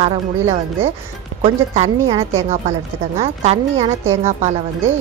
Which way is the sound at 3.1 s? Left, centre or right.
Right.